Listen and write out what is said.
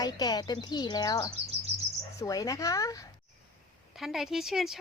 แก่เต็มที่แล้ว สวยนะคะ ท่านใดที่ชื่นช